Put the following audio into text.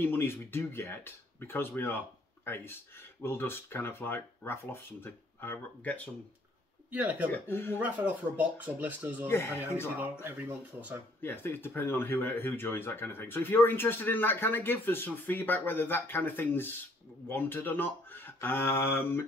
Monies we do get, because we are ACE, we'll just kind of like raffle off something, get some. Yeah, like we'll raffle it off for a box or blisters or things like that every month or so. Yeah, I think it's depending on who joins, that kind of thing. So if you're interested in that kind of, give us some feedback whether that kind of thing's wanted or not.